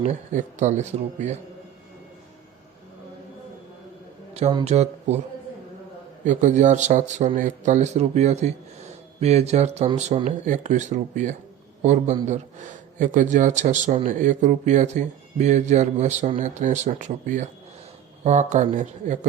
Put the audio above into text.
41 રૂપિયા. જામજોધપુર 1741 રૂપિયાથી 2321 રૂપિયા. પોરબંદર 1601 રૂપિયાથી 2263 રૂપિયા. વાંકાનેર એક.